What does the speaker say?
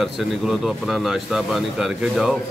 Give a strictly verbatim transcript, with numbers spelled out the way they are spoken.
से निकलो तो अपना नाश्ता पानी करके जाओ।